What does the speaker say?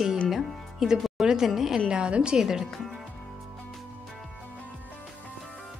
ചെയ്യില്ല. ഇതുപോലെ തന്നെ എല്ലാതും ചെയ്തെടുക്കാം.